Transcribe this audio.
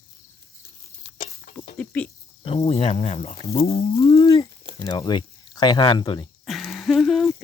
ปุติปิ โอ้ยงามงามดอกบุ้ยพี่น้องเอ้ยไข่ห่านตัวนี้